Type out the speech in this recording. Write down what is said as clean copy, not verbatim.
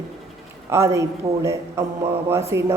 அதை போல அமாவாசை.